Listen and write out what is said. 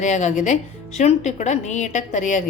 ತರಿಯಾಗಿದೆ. ಶುಂಠಿ ಕೂಡ ನೀಟಾಗಿ ತರಿಯಾಗಿದೆ.